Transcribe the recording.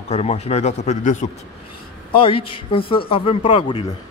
Care mașina e dată pe dedesubt. Aici însă avem pragurile.